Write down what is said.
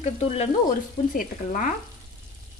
தூள்லேருந்து ஒரு ஸ்பூன் சேர்த்துக்கலாம்.